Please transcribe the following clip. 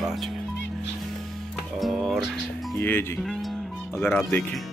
और ये जी अगर आप देखें।